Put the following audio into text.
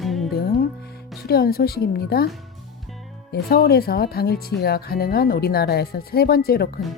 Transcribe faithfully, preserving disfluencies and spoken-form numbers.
등등 출연 소식입니다. 네, 서울에서 당일치기가 가능한 우리나라에서 세 번째로 큰